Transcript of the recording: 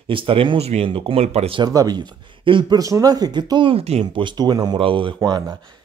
Estaremos viendo cómo al parecer David, el personaje que todo el tiempo estuvo enamorado de Juana,